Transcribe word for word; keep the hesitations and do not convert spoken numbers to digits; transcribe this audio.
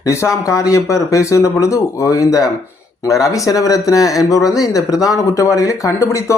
நிசாம் காரியப்பர் பேசுகின்ற பொழுது இந்த ரவி செனவிரத்ன என்பவர் வந்து இந்த பிரதான குற்றவாளிகளை கண்டுபிடித்தோம்.